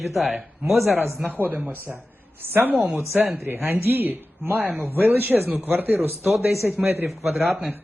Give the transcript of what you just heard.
Вітаю! Ми зараз знаходимося в самому центрі Гандії. Маємо величезну квартиру 110 метрів квадратних.